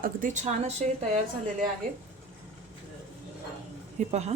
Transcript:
अगदी छान असे तयार झालेले आहेत. हे पहा.